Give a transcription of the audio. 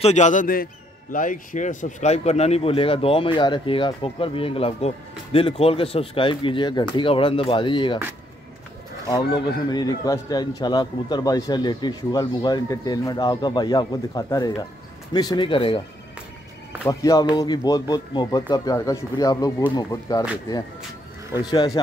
तो इजाज़त दें, like share subscribe करना नहीं भूलिएगा, दुआ में याद रखिएगा। खोखर पिजन क्लब को दिल खोल के सब्सक्राइब कीजिएगा, घंटी का बटन दबा दीजिएगा। आप लोगों से मेरी रिक्वेस्ट है, इंशाल्लाह कबूतरबाजी से रिलेटेड शुगल मुगल इंटरटेनमेंट आपका भाई आपको दिखाता रहेगा, मिस नहीं करेगा। बाकी आप लोगों की बहुत बहुत मोहब्बत का प्यार का शुक्रिया, आप लोग बहुत मोहब्बत प्यार देते हैं और इस वजह से।